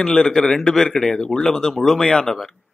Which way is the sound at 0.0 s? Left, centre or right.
Left.